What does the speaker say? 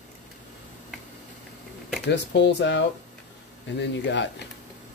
This pulls out, and then you got